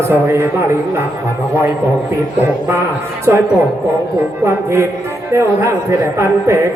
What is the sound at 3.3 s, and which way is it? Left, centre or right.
A man's voice, right.